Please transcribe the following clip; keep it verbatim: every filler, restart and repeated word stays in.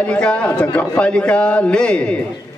पालिका अथवा गाउँपालिकाले।